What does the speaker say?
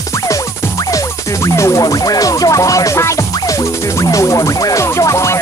In your head, In your head, mind. In your head, In your head.